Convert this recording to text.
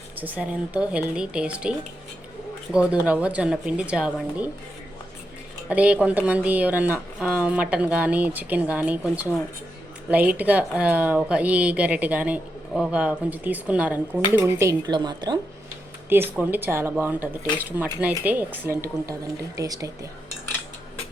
చూసారు, ఎంతో healthy tasty గోధుమ రవ్వ జొన్నపిండి జావండి. అదే కొంతమంది ఎవరన్నా మటన్ కానీ చికెన్ కానీ కొంచెం లైట్గా ఒక ఈ గరిటె కానీ ఒక కొంచెం తీసుకున్నారనుకోండి, ఉంటే ఇంట్లో మాత్రం తీసుకోండి, చాలా బాగుంటుంది టేస్ట్. మటన్ అయితే ఎక్సలెంట్గా ఉంటుందండి టేస్ట్ అయితే.